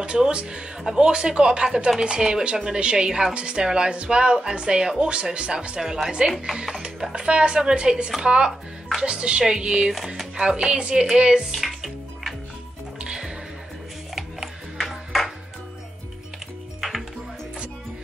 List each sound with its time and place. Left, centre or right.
0.0 s speech: right
5.8 s speech: centre
9.9 s speech: centre
11.5 s music: centre
13.0 s music: centre
14.1 s a sound: centre